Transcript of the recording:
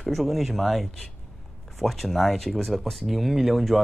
Fica jogando Smite, Fortnite, que você vai conseguir 1 milhão de horas.